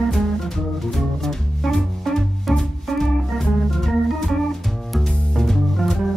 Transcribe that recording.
(no speech)